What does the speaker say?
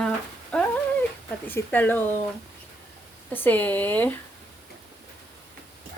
Ay, pati si Talong. Kasi,